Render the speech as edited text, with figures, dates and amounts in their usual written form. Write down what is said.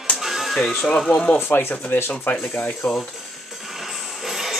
Okay, so I'll have one more fight after this. I'm fighting a guy called